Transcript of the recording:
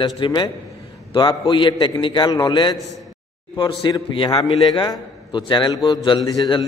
Industry में। तो आपको ये टेक्निकल नॉलेज और सिर्फ यहाँ मिलेगा। तो चैनल को जल्दी से जल्दी।